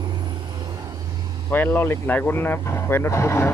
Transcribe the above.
แฟนล้อเหล็กหลายคนนะครับแฟนรถคุ้มนะ